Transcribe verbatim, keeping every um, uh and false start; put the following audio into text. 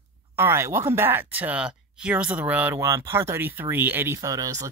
Alright, welcome back to Heroes of the Road. We're on part thirty-three, eighty photos. Let's